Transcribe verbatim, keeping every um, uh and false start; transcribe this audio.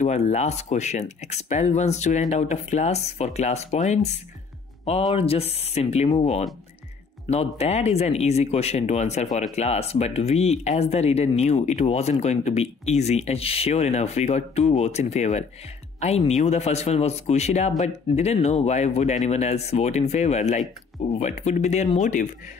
To our last question, expel one student out of class for class points or just simply move on? Now that is an easy question to answer for a class, but we as the reader knew it wasn't going to be easy, and sure enough, we got two votes in favor. I knew the first one was Kushida, but didn't know why would anyone else vote in favor, like what would be their motive?